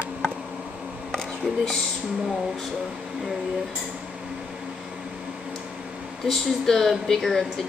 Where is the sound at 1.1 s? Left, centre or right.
Centre.